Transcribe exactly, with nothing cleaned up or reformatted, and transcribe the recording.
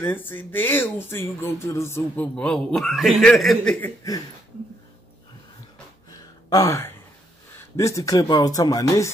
And see, then we'll see you go to the Super Bowl. All right. This the clip I was talking about. This.